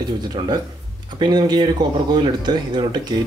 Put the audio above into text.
വെച്ചിട്ടുണ്ട്. അപ്പോൾ ഇനി നമുക്ക് ഈ ഒരു കോപ്പർ കോയിലെടുത്ത് ഇതിലോട്ട് കയറ്റി.